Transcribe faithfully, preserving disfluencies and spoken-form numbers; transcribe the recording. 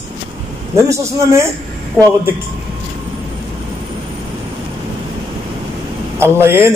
নবী সাল্লামে কোয়া দেখি আল্লাহ।